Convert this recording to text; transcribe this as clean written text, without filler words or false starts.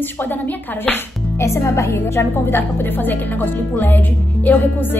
Vocês podem dar na minha cara, gente. Essa é a minha barriga. Já me convidaram pra poder fazer aquele negócio de lipo LED. Eu recusei.